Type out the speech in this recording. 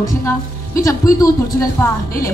Thlenga mi tanpuitu tur chu Lalpa lei leh.